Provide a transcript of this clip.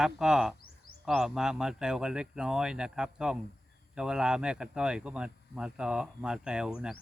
ครับก็มาแซวกันเล็กน้อยนะครับช่องชวลาแม่กระต้อยก็ มาแซวนะ